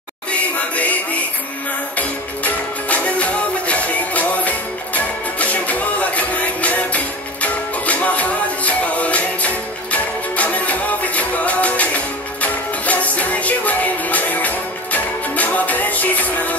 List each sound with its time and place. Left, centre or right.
0.3 s music: left